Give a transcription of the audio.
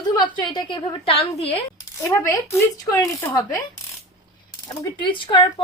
শুধুমাত্র এটাকে এভাবে টান দিয়ে এভাবে টুইস্ট করে নিতে হবে এবং টুইস্ট করার পর।